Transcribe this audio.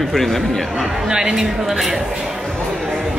Put any lemon yet, huh? No, I didn't even put lemon yet.